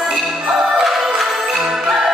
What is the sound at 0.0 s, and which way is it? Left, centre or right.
Music, centre.